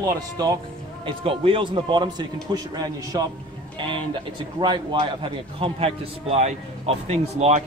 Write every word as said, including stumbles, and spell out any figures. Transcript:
Lot of stock. It's got wheels on the bottom so you can push it around your shop, and it's a great way of having a compact display of things like